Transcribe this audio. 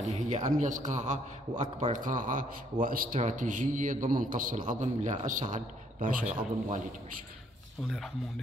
هي أميز قاعة وأكبر قاعة واستراتيجية ضمن قص العظم لأسعد باشا العظم والي دمشق. الله يرحمه.